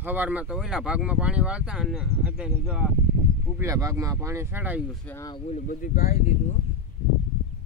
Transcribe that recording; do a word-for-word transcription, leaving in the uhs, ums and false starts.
સવારમાં તો ઓલા ભાગમાં પાણી વાળતા અને અત્યારે જો આ ઉપલા ભાગમાં પાણી ચડાવ્યું છે. આ ઓલું બધું પાઈ દીધું.